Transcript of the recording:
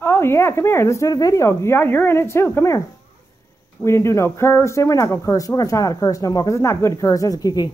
Oh, yeah, come here. Let's do the video. Yeah, you're in it, too. Come here. We didn't do no cursing. We're not going to curse. We're going to try not to curse no more because it's not good to curse, is it, Kiki?